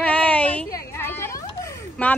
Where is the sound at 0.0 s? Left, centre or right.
Centre.